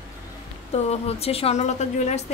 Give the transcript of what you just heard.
তো হচ্ছে স্বর্ণলতা জুয়েলার্স।